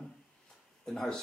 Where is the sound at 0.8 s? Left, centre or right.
Centre.